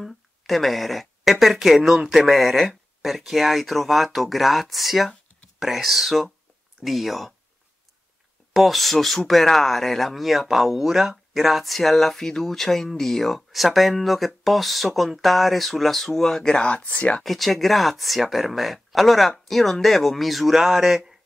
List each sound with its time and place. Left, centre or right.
0.0 s speech: centre
8.5 s speech: centre
16.6 s speech: left
17.2 s speech: centre